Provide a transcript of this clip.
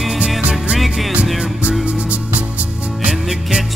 And they're drinking their brew, and they're catching.